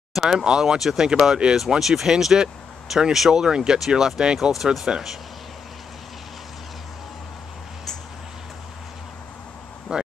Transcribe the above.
Time, all I want you to think about is once you've hinged it, turn your shoulder and get to your left ankle for the finish. Nice.